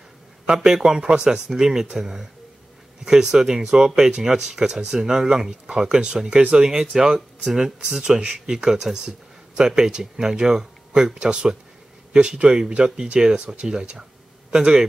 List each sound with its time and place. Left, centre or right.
0.5 s speech: centre
1.5 s speech: centre
6.3 s speech: right
6.6 s speech: centre